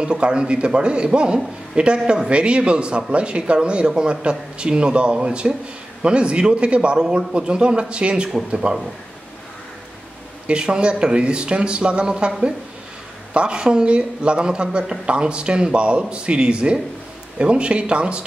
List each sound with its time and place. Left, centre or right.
0.0 s speech: centre
10.4 s speech: centre